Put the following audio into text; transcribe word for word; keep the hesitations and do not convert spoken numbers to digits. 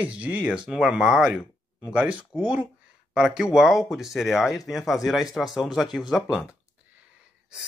Dias no armário, num lugar escuro, para que o álcool de cereais venha fazer a extração dos ativos da planta.